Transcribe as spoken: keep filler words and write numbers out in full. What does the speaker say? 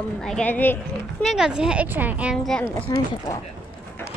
唔係嘅，呢呢個只係 H and M 啫，唔係商場喎。